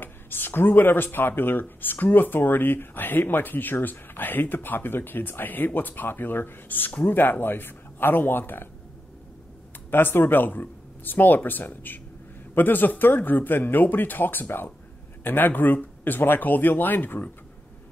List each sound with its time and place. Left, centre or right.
0.0 s speech: left
9.8 s speech: left